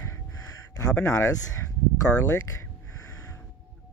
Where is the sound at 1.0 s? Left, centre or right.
Left.